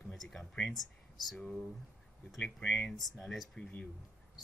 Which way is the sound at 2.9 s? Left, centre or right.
Centre.